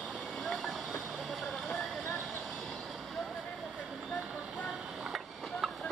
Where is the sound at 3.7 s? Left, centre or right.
Centre.